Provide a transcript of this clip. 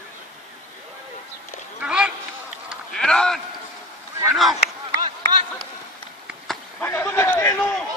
Bueno.